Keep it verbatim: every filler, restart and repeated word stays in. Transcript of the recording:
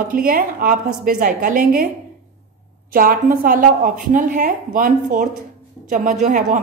लिया है, आप हस्बे जायका लेंगे। चाट मसाला ऑप्शनल है, वन फोर्थ चम्मच जो है वो।